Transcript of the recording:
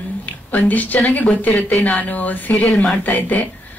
ಒಂದಿಷ್ಟು ಜನಕ್ಕೆ ಗೊತ್ತಿರುತ್ತೆ, ನಾನು ಸೀರಿಯಲ್ ಮಾಡ್ತಾ ಇದ್ದೆ.